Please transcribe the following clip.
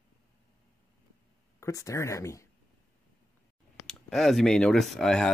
Quit staring at me. As you may notice, I